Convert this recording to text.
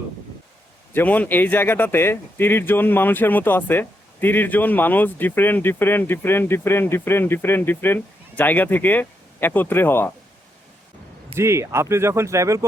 যেমন এই জায়গাটাতে 30 জন মানুষের মতো আছে, 30 জন মানুষ different different different different different different different জায়গা থেকে একত্রে হওয়া। জি, আপনি যখন ট্রাভেল।